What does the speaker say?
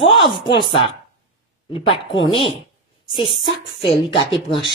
Pòv konsa. Li pa t konnen. Se sa k fè li ka te pran.